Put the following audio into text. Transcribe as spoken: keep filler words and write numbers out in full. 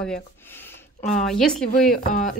Если вы